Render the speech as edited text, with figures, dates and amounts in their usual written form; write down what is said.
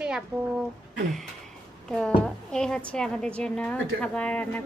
আপু। তো এই হচ্ছে আমাদের জন্য খাবার রান্না।